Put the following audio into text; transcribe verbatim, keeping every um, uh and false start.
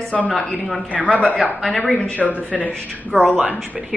So I'm not eating on camera, but yeah, I never even showed the finished girl lunch, but here.